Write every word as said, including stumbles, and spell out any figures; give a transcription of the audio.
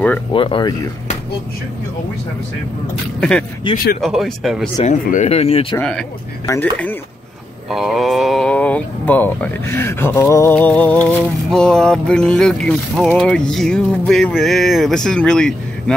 Where, where are you? Well, shouldn't you always have a sampler? You should always have a sampler when you're trying. Find it any. Oh boy. Oh boy, I've been looking for you, baby. This isn't really not.